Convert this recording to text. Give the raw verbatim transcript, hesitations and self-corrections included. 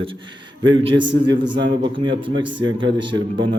Ve ücretsiz yıldızname bakımı yaptırmak isteyen kardeşlerim bana